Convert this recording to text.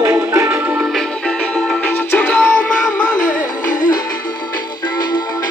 She took all my money.